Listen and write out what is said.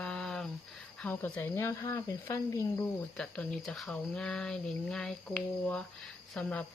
างเฮาก็จะแนวทางเป็นฟันวิ่งรูดแต่ตัวนี้จะเข้าง่ายเล่นง่ายกว่าสำหรับ